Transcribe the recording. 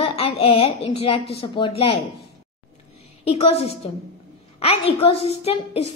And air interact to support life. Ecosystem. An ecosystem is